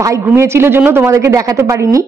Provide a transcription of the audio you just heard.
ভাই ঘুমিয়েছিল জন্য তোমাদেরকে দেখাতে পারিনি।